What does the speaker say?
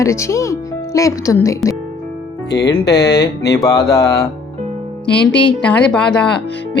అరిచి లేపుతుంది. ఏంటే నీ బాధ? ఏంటి నాది బాధ?